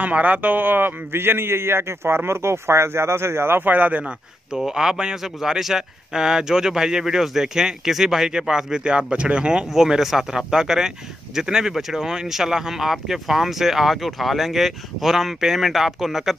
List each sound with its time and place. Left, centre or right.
0.0 s a man's voice: right
3.7 s speech: right
4.0 s speech: centre
9.7 s speech: centre